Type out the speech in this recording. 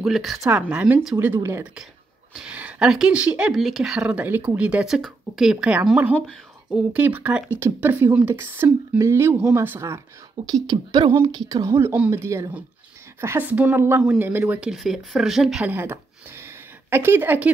يقول لك اختار مع من تولد ولادك. راه كاين شي اب اللي كيحرض عليك وليداتك وكيبقى يعمرهم وكيبقى يكبر فيهم داك السم ملي وهما صغار، وكيكبرهم كيكرهوا الام ديالهم. فحسبنا الله ونعم الوكيل في الرجال بحال هذا. أكيد أكيد.